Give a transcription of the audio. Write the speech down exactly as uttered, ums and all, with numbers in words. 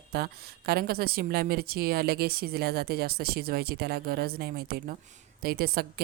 शकता. कारण कसं शिमला मिरची लगेच शिजल्या जाते, जास्त शिजवायची त्याला गरज नाही मैत्रिणींनो. तर इथे सगळ्या.